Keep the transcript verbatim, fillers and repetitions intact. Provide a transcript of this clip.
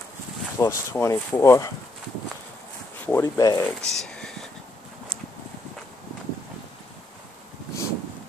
Plus twenty-four, forty bags.